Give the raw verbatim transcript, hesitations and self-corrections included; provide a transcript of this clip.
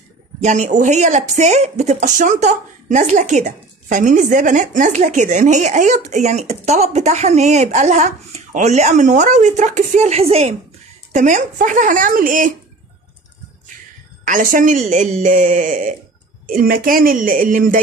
يعني وهي لابساه بتبقى الشنطة نازله كده، فاهمين إزاي يا بنات؟ نازله كده، ان هي هي يعني الطلب بتاعها ان هي يبقى لها علقه من ورا ويتركب فيها الحزام، تمام. فإحنا هنعمل إيه علشان ال ال المكان اللي, اللي مضايق.